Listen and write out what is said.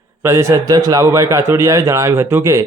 પ્રદેશ અધ્યક્ષ લાભુભાઈ કાતરોડિયાએ જણાવ્યું હતું કે.